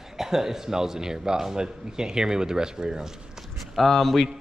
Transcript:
It smells in here, but you can't hear me with the respirator on. We